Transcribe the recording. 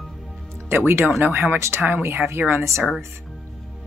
That we don't know how much time we have here on this earth.